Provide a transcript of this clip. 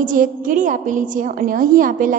જે એક કીડી આપેલી છે અને અહીં આપેલા.